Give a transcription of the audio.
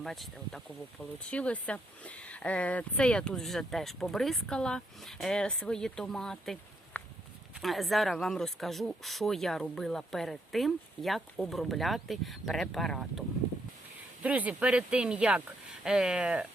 Бачите, отаково вийшло. Це я тут вже теж побризкала свої томати. Зараз вам розкажу, що я робила перед тим, як обробляти препаратом. Друзі, перед тим, як